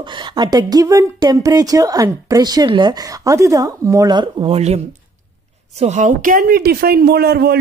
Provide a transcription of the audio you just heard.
At a given temperature and ப்ரெஷரில், அதுதான் molar volume. So how can we define molar volume?